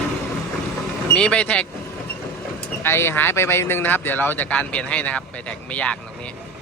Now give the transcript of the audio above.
มีใบแท็ก ไอหายไปใบหนึ่งนะครับ เดี๋ยวเราจะการเปลี่ยนให้นะครับใบแท็กไม่ยากตรงนี้